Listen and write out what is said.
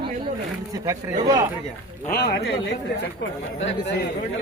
Factory.